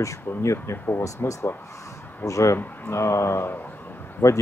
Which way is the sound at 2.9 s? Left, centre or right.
Left.